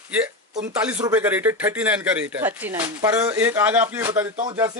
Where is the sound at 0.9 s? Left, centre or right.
Centre.